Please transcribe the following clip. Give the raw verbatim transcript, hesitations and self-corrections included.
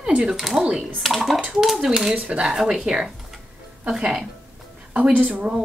I'm gonna do the rollies. Like, what tool do we use for that? Oh wait, here. Okay. Oh, we just roll.